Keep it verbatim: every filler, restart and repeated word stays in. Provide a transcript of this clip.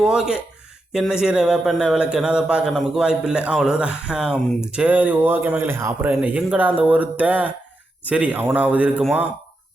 Okay, என்ன செய்கிற, வேப்பெண்ணெய் விளக்கெண்ணெய் அதை பார்க்க நமக்கு வாய்ப்பில்லை, அவ்வளோதான். சரி ஓகே மகளே. அப்புறம் என்ன, எங்கடா அந்த ஒருத்தன்? சரி அவனாவது இருக்குமா?